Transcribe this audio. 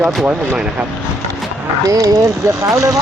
ย่อตัวให้ผมหน่อยนะครับ โอเคเย็นเหยียบขาเลย